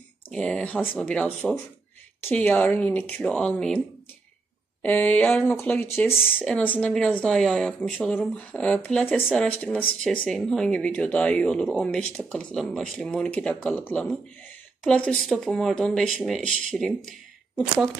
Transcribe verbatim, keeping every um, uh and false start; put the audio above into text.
E, hazmı biraz zor. Ki yarın yine kilo almayayım. Ee, yarın okula gideceğiz. En azından biraz daha yağ yakmış olurum. Ee, Pilates araştırması içerisindeyim. Hangi video daha iyi olur? on beş dakikalıkla mı başlayayım? on iki dakikalıkla mı? Pilates topum vardı. Onu da eşime şişireyim. Mutfak